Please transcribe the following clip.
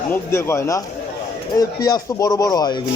মুখ দিয়ে কয় না। এই পেঁয়াজ তো বড় বড় হয় এগুলো।